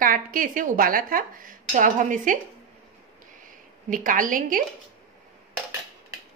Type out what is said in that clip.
काट के इसे उबाला था। तो अब हम इसे निकाल लेंगे।